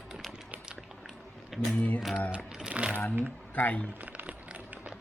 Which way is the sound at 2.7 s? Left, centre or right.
Right.